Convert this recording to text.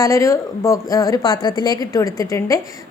ഒരു പാത്രത്തിലേക്ക് ഇട്ട് കൊടുത്തിട്ടുണ്ട്.